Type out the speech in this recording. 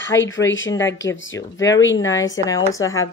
Hydration that gives you. Very nice. And I also have